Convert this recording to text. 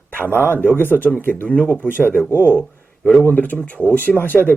다만 여기서 좀 이렇게 눈여겨 보셔야 되고 여러분들이 좀 조심하셔야 될